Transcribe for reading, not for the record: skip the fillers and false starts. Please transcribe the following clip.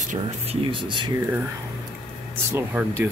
Our fuses here. It's a little hard to do.